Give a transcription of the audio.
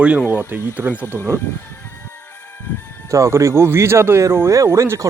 어울리는 것 같아요, 이 드랜소드는. 자, 그리고 위자드 에로의 오렌지 컬러.